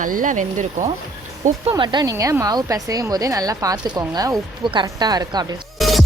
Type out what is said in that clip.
நல்லா வெந்திருக்கும். உப்பு மட்டும் நீங்கள் மாவு பிசையும் போதே நல்லா பார்த்துக்கோங்க, உப்பு கரெக்டாக இருக்கா அப்படின்னு.